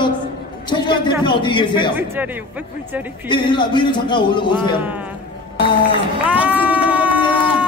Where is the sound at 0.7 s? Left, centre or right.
Centre.